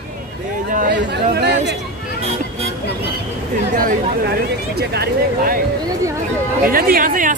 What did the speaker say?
Teja is the best. India is the best. पीछे गाड़ी देख भाई। तेजा जी यहाँ से।